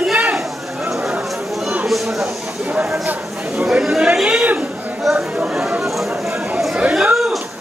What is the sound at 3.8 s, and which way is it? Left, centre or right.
Speech, centre.